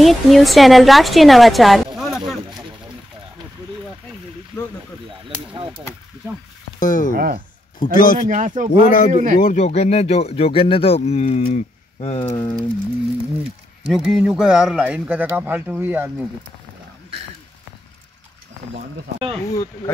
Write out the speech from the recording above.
News channel राष्ट्रीय नवाचार। फुटियो वो ना जोर जोगेन ने तो न्यू की यार लाइन का जगह फाल्ट हुई यार न्यू की।